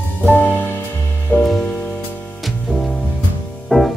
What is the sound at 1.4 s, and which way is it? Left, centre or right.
Music, centre.